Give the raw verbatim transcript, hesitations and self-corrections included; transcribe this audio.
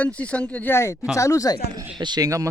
ची संख्या जी आहे ती चालूच आहे. शेंगा.